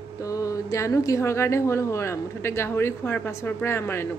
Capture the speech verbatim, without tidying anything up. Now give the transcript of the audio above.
তো জানো কিহৰ কাৰণে হ'ল হ'ল, মুঠতে গাহৰি খোৱাৰ পাছৰ পৰাই আমাৰ এনেকুৱা।